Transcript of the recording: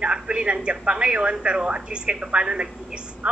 Na actually nandiyan pa ngayon, pero at least kahit paano nag-ease.